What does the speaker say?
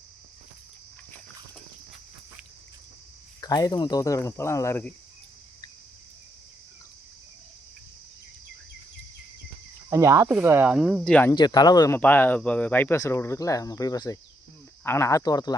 காயத்தும் தோத்து கிடக்கும், பழம் நல்லாயிருக்கு. அங்கே ஆற்றுக்கிட்ட அஞ்சு தலை நம்ம பைபாஸ் ரோடு இருக்குல்ல, நம்ம பைபாஸு, ஆனால் ஆற்று ஓரத்தில்.